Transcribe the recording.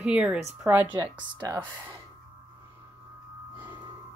Here is project stuff.